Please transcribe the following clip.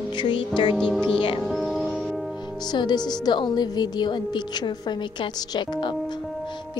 3:30 p.m. So this is the only video and picture for my cat's checkup.